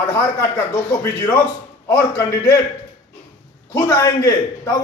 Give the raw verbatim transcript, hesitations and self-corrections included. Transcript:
आधार card का दो copy xerox और कैंडिडेट खुद आएंगे तब।